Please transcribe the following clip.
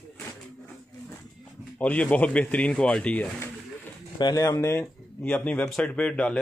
और ये बहुत बेहतरीन क्वालिटी है। पहले हमने ये अपनी वेबसाइट पे डाले।